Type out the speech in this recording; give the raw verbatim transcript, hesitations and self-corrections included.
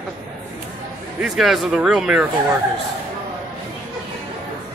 These guys are the real miracle workers.